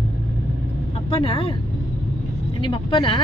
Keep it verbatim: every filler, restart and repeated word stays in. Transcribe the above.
ಅಪ್ಪನಾ? ನಿಮ್ಮ ಅಪ್ಪನಾ?